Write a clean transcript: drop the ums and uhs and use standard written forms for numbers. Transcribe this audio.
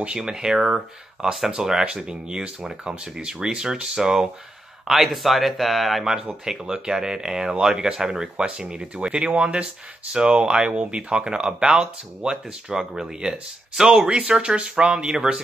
Human hair stem cells are actually being used when it comes to these research. So I decided that I might as well take a look at it, and a lot of you guys have been requesting me to do a video on this, so I will be talking about what this drug really is. So researchers from the University